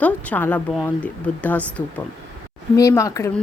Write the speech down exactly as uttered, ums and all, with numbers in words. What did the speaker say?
చాలా బాగుంది బుద్ధ స్తూపం. మేము అక్కడ.